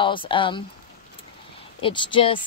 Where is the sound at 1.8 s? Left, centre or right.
Centre.